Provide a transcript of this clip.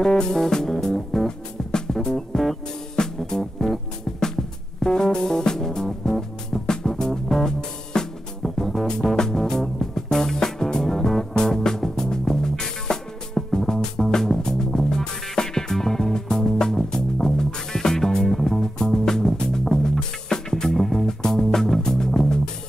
(no speech)